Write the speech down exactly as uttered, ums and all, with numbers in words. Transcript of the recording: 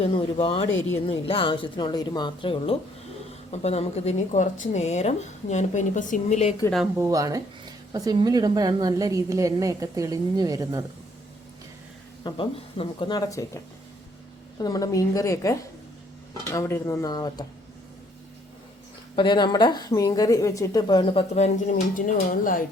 ഒന്നും ഒരുപാട് എരിയൊന്നും ഇല്ല, ആവശ്യത്തിനുള്ള എരി മാത്രമേ ഉള്ളൂ. അപ്പോൾ നമുക്കിതിനി കുറച്ച് നേരം ഞാനിപ്പോൾ ഇനിയിപ്പോൾ സിമ്മിലേക്ക് ഇടാൻ പോവുകയാണ്. അപ്പോൾ സിമ്മിലിടുമ്പോഴാണ് നല്ല രീതിയിൽ എണ്ണയൊക്കെ തെളിഞ്ഞ് വരുന്നത്. അപ്പം നമുക്കൊന്ന് അടച്ച് വയ്ക്കാം. അപ്പോൾ നമ്മുടെ മീൻകറിയൊക്കെ അവിടെ ഇരുന്നൊന്നാവട്ടെ. അപ്പോൾ അതേ നമ്മുടെ മീൻകറി വെച്ചിട്ട് ഇപ്പോൾ പത്ത് പതിനഞ്ച് മിനിറ്റിന് മുകളിലായിട്ട്.